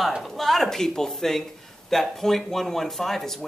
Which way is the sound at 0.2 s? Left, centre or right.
Centre.